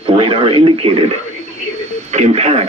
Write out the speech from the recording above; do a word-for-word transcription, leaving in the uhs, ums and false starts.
Radar indicated. Impact.